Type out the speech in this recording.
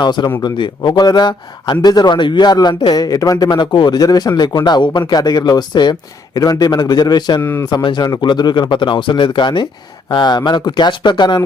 అవసరం ఉంటుంది. ఒకవేళ అన్రిజర్వ్ అంటే యూఆర్లు అంటే ఎటువంటి మనకు రిజర్వేషన్ లేకుండా ఓపెన్ కేటగిరీలో వస్తే ఎటువంటి మనకు రిజర్వేషన్ సంబంధించిన కుల ధృవీకరణ పత్రం అవసరం లేదు. కానీ మనకు క్యాస్ట్ ప్రకారం.